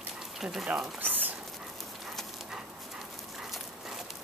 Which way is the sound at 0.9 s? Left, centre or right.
Right.